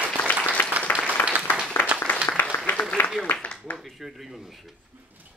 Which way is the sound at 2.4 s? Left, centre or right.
Left.